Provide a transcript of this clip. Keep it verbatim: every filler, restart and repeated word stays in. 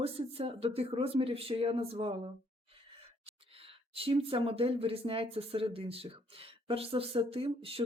Відноситься до тих розмірів, що я назвала. Чим ця модель вирізняється серед інших? Перш за все тим, що